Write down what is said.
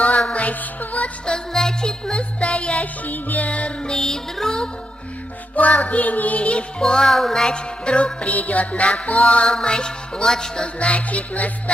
Помощь. Вот что значит настоящий верный друг. В полдень или в полночь друг придет на помощь. Вот что значит настоящий.